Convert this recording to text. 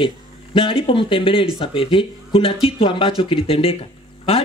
Na alipomtembelea Elizabeth, kuna kitu ambacho kilitendeka.